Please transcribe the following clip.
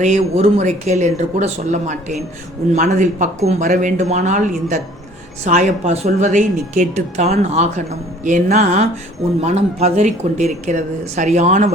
ஒரு முறை கேள் என்று கூட சொல்ல மாட்டேன். உன் மனதில் பக்குவம் வர வேண்டுமானால் இந்த சாயப்பா சொல்வதை நீ கேட்டுத்தான் ஆகணும். ஏன்னா உன் மனம் பதறிக்கொண்டிருக்கிறது. சரியான.